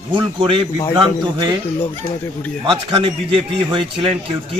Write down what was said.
ভুল করে বিভ্রান্ত হয়ে মাঝখানে বিজেপি হয়েছিলেন, কেউ।